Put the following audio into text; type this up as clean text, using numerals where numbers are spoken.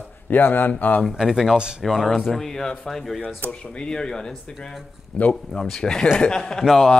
Yeah, man. Anything else you want to run through? Can we find you? Are you on social media? Are you on Instagram? Nope. No, I'm just kidding. No.